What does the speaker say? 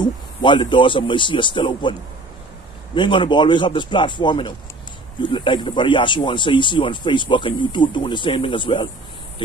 While the doors of mercy are still open. We ain't going to always have this platform, you know. Like the brother Yashuan say, you see on Facebook and YouTube doing the same thing as well.